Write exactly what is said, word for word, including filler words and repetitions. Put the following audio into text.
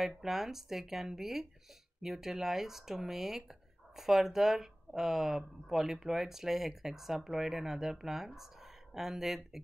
Plants, they can be utilized to make further uh, polyploids like hexaploid and other plants, and they